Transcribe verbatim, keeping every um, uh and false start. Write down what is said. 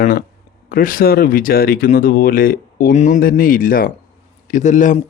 കൃഷ് sir വിചാരിക്കുന്നത് പോലെ ഒന്നും തന്നെ ഇല്ല, ഇതെല്ലാം.